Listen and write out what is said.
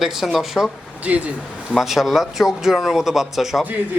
দেখছেন দর্শক? জি জি। মাশাআল্লাহ, চোখ জোড়ানোর মতো বাচ্চা সব। জি জি।